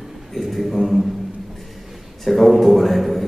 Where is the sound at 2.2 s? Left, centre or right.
Centre.